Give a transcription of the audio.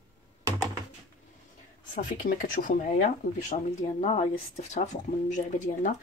صافي كما كتشوفوا معايا البيشاميل ديالنا هي استفتها فوق من المجعبه ديالنا.